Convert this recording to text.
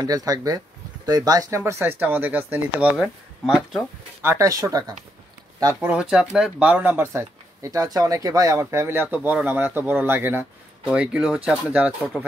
Handle থাকবে। তো এই 22 নাম্বার সাইজটা আমাদের কাছ থেকে নিতে পারবেন মাত্র 2800 টাকা। তারপরে হচ্ছে আপনার 12 নাম্বার সাইজ। এটা হচ্ছে অনেকে ভাই আমার ফ্যামিলি এত বড় না, আমার এত বড় লাগে না, তো এইগুলো হচ্ছে আপনার যারা ছোট।